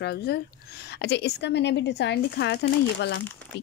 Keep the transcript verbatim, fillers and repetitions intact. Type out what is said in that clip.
Trouser. अच्छा, इसका मैंने अभी डिज़ाइन दिखाया था ना, ये वाला।